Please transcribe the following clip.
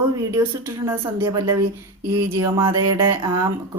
Videos ഇട്ടിട്ടുണ്ട് സന്ധ്യ പല്ലവി ഈ ജീവമാതയുടെ ആ.